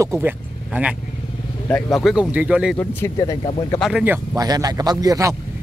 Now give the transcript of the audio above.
Tục công việc hàng ngày. Đấy, và cuối cùng thì cho Lê Tuấn xin chân thành cảm ơn các bác rất nhiều và hẹn lại các bác video sau.